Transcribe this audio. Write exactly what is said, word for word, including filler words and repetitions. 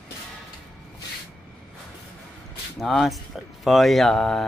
Nó phơi.